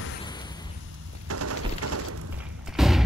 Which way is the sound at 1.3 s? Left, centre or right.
Right.